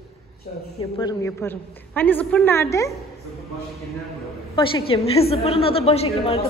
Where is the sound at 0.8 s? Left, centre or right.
Centre.